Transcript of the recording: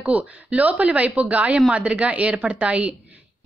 లోపలి వైపు గాయం మాదిరిగా ఏర్పడతాయి.